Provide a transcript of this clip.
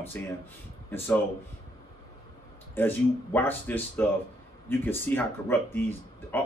I'm saying? And so as you watch this stuff, you can see how corrupt these,